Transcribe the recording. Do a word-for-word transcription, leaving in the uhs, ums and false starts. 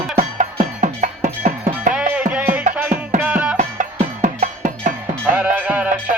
Jaya Jaya Sankara Hara Hara.